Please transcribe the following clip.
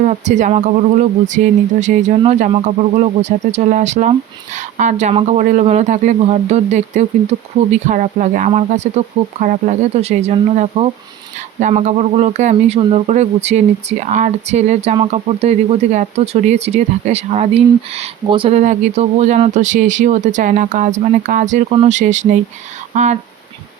ভাবছি জামা কাপড়গুলো গুছিয়ে নিই, তো সেই জন্য জামা কাপড়গুলো গোছাতে চলে আসলাম। আর জামা কাপড় এলোমেলো থাকলে ঘর দোর দেখতেও কিন্তু খুবই খারাপ লাগে, আমার কাছে তো খুব খারাপ লাগে। তো সেই জন্য দেখো জামা কাপড়গুলোকে আমি সুন্দর করে গুছিয়ে নিচ্ছি। আর ছেলের জামা কাপড় তো এদিক ওদিক এত ছড়িয়ে ছিটিয়ে থাকে, সারাদিন গোছাতে থাকি তবুও জানো তো শেষই হতে চায় না কাজ, মানে কাজের কোনো শেষ নেই। আর।